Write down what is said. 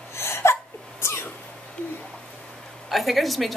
I think I just made